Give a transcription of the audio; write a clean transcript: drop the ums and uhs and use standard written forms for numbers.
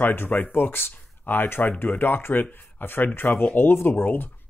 Tried to write books, I tried to do a doctorate, I've tried to travel all over the world.